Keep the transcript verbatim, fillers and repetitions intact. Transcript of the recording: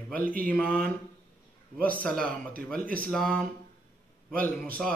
वल ईमान वस्सलामति वल इस्लाम वल मुसा।